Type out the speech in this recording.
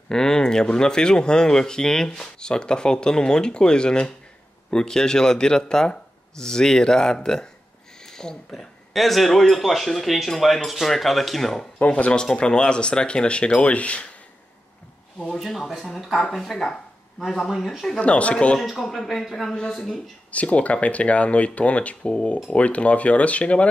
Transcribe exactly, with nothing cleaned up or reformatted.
Hum, e a Bruna fez um rango aqui, hein? Só que tá faltando um monte de coisa, né? Porque a geladeira tá zerada. Compra. É, zerou e eu tô achando que a gente não vai no supermercado aqui, não. Vamos fazer umas compras no Asa? Será que ainda chega hoje? Hoje não, vai ser muito caro pra entregar. Mas amanhã chega. Não, se colo... a gente compra pra entregar no dia seguinte. Se colocar pra entregar à noitona, tipo oito, nove horas, chega baratinho.